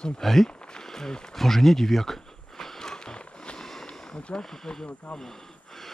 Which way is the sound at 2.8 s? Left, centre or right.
Left.